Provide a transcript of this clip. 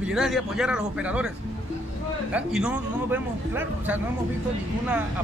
De apoyar a los operadores, ¿verdad? Y no vemos claro, o sea, no hemos visto ninguna.